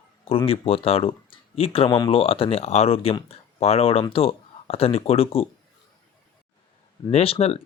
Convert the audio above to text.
కృంగిపోతాడు. ఈ క్రమంలో అతని ఆరోగ్యం పాడవడంతో అతని కొడుకు నేషనల్.